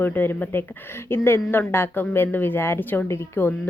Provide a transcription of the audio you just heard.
പോയിട്ട് വരുമ്പോഴത്തേക്ക് ഇന്ന് എന്തുണ്ടാക്കും എന്ന് വിചാരിച്ചുകൊണ്ടിരിക്കും. ഒന്നും.